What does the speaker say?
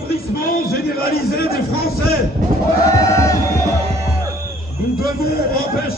Appauvrissement généralisé des Français. Nous devons empêcher.